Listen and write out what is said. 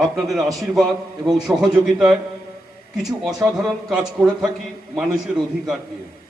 আপনাদের আশীর্বাদ এবং সহযোগিতায় কিছু অসাধারণ কাজ করে থাকি মানুষের অধিকার নিয়ে।